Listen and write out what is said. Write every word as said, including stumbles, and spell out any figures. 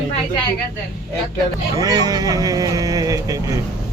ভাই জায়গা দেন। একটা।